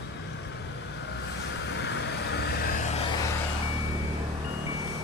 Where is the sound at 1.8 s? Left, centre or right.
Left.